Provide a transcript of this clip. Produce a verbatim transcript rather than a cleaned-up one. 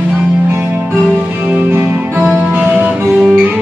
(no speech)